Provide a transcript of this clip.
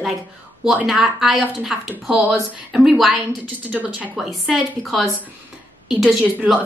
Like what, and I often have to pause and rewind just to double check what he said, because he does use a lot of